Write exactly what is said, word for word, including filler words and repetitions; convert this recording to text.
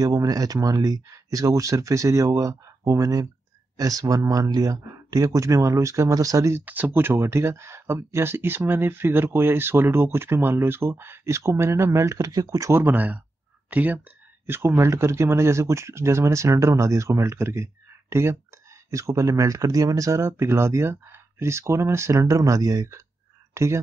वो मैंने एच मान ली, इसका कुछ सरफेस एरिया होगा वो मैंने एस वन मान लिया, ठीक है, कुछ भी मान लो, इसका मतलब सारी सब कुछ होगा, ठीक है। अब जैसे इस मैंने फिगर को या इस सॉलिड को कुछ भी मान लो, इसको इसको मैंने ना मेल्ट करके कुछ और बनाया, ठीक है। इसको मेल्ट करके मैंने जैसे कुछ, जैसे मैंने सिलेंडर बना दिया इसको मेल्ट करके, ठीक है। इसको पहले मेल्ट कर दिया मैंने, सारा पिघला दिया, फिर इसको ना मैंने सिलेंडर बना दिया एक, ठीक है।